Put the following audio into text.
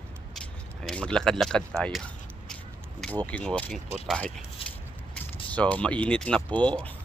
Ayan, maglakad-lakad tayo. Walking-walking po tayo. So, mainit na po.